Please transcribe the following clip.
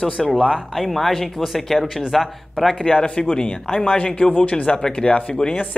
Seu celular a imagem que você quer utilizar para criar a figurinha. A imagem que eu vou utilizar para criar a figurinha